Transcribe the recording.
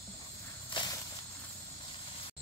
(no speech)